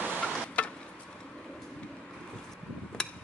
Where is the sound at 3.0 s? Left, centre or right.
Centre.